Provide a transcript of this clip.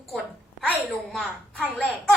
คนให้ลงมาข้างแรก